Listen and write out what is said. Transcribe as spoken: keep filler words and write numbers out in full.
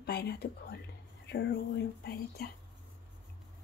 ไปนะทุกคน โรยลงไปนะจ๊ะ